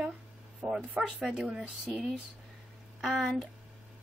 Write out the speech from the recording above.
For the first video in this series, and